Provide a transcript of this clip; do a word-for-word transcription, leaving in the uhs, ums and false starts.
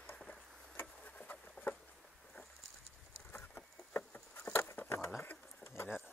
Voilà. Et là,